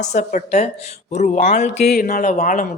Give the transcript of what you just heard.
ஆசைப்பட்ட ஒரு வாழ்க்கையை என்னால் வாழ.